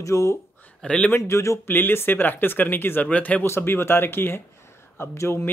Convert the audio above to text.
जो रेलेवेंट जो जो प्लेलिस्ट से प्रैक्टिस करने की ज़रूरत है वो सब भी बता रखी है। अब जो।